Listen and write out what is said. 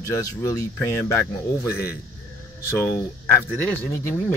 Just really paying back my overhead. So after this, anything we make.